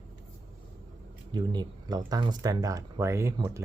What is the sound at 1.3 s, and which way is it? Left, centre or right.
Speech, centre.